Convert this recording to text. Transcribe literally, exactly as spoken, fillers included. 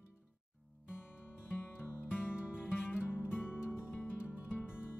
(no speech)